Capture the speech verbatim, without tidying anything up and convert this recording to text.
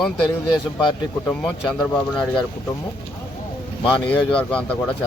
Telugu Desam party కుటుంబం, చంద్రబాబు నాయుడు గారి కుటుంబం, మా నియోజకవర్గం అంతా కూడా.